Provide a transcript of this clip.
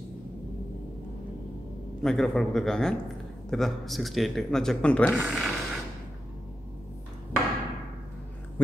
Microphone கொடுத்துருக்காங்க. தெரியுதா? 68. நான் செக் பண்ணுறேன்.